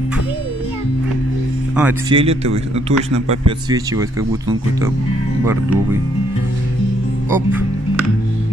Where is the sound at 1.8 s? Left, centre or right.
Centre.